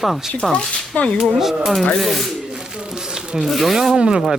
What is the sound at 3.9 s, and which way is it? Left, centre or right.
Speech, centre.